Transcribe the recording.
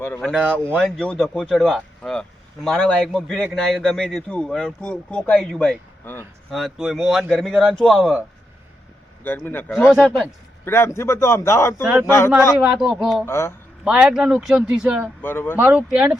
અને ઓન જેવું ધક્કો ચડવા મારા બાઇકમાં બ્રેક ના આવી, ગમે તે થયું અને ઠોકાઈ ગયું બાઇક. હા, તો એમાં ઓન ગરમી કરવાનું શું આવે? ગરમી ના કરે. જો સરપંચ. પ્રેમથી બધું અમદાવાદ તું. સરપંચ, મારી વાત સાંભળો. બાઇક ના નુકસાન થયું છે. બરોબર. મારું પેન્ટ.